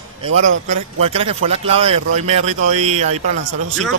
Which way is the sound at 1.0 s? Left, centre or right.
Centre.